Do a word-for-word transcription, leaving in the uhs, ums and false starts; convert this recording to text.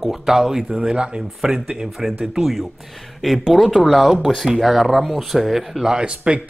Acostado y tenerla enfrente, enfrente tuyo. Eh, por otro lado, pues si agarramos eh, la Spectre.